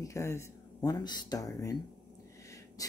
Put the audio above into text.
Because one, I'm starving.